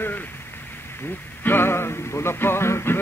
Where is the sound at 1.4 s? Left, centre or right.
Left.